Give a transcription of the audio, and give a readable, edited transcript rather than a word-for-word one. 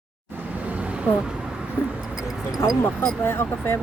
โอ้ เฮาบ่เข้าไปเอากาแฟ